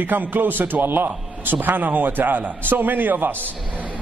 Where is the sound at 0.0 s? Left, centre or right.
Right.